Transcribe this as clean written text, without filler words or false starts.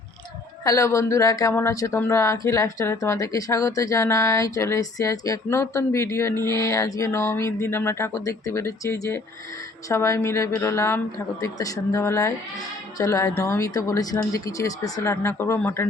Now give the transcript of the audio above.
Hello বন্ধুরা, কেমন আছো তোমরা? আখি লাইফস্টাইলে তোমাদেরকে স্বাগত জানাই। চলে এসেছি আজকে এক নতুন ভিডিও নিয়ে। আজকে নবমীর দিন আমরা ঠাকুর দেখতে পেরেছি, যে সবাই মিলে বেরোলাম ঠাকুর দেখতে সন্ধ্যাবেলায়। চলো, আর নবমীতে বলেছিলাম যে কিছু স্পেশাল রান্না করবো, মটন।